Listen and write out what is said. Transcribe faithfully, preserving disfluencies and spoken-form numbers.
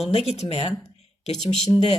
Yolunda gitmeyen, geçmişinde.